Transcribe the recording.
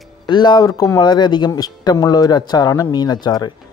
എല്ലാവർക്കും വളരെയധികം ഇഷ്ടമുള്ള ഒരു അച്ചാറാണ് മീനച്ചാർ.